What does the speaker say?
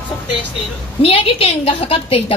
測定している。宮城県が測っていた。